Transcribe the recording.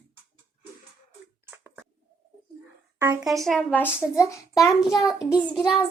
Arkadaşlar başladı. Biz biraz.